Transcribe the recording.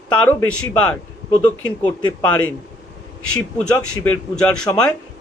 তারও বেশি বার প্রদক্ষিণ করতে পারেন। শিব পূজক শিবের পূজার সময়।